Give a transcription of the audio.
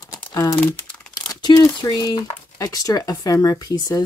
2 to 3 extra ephemera pieces.